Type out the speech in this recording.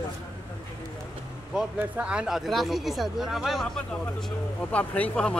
God bless her and Adil. राखी की शादी। और I'm praying for her.